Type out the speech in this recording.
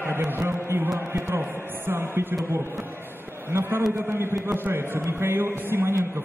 Одержал Иван Петров, Санкт-Петербург. На второй татами приглашается Михаил Симоненков.